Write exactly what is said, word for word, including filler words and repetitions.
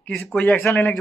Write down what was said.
किसी कोई एक्शन लेने की।